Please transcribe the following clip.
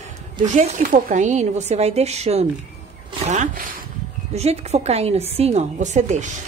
Do jeito que for caindo, você vai deixando, tá? Do jeito que for caindo assim, ó, você deixa.